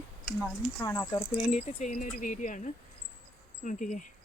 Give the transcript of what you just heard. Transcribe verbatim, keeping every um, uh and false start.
എന്നാലും കാണാത്തവർക്ക് വേണ്ടിയിട്ട് ചെയ്യുന്ന ഒരു വീഡിയോ ആണ്. നോക്കിക്കേ.